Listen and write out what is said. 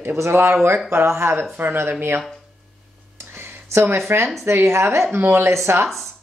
It was a lot of work, but I'll have it for another meal. So my friends, there you have it, mole sauce.